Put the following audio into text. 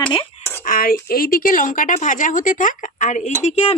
আর এইদিকে লঙ্কাটা ভাজা হতে থাক, আর এইদিকে।